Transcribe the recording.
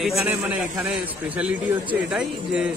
এখানে স্পেশালিটি হচ্ছে এটাই যে।